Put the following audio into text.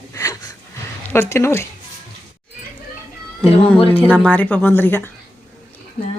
ಬರ್ತೀನಿ ನೋಡ್ರಿ. ನಮ್ಮ ಮಾರಿಪ್ಪ ಬಂದ್ರೀಗ.